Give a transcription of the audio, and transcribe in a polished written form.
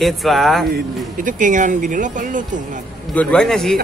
Hits lah. Itu keinginan bini lo apa lu tuh, Mat? Dua-duanya sih.